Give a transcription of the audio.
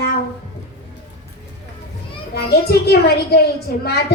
લાગે છે કે મરી ગઈ છે. માધવ.